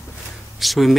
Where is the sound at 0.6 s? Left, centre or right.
Centre.